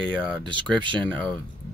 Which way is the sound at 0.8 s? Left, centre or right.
Right.